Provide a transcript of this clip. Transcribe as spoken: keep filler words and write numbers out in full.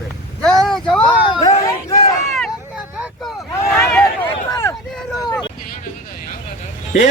ಜೈ ಜವಾನ್. ಬೇಕು. ನೀರು.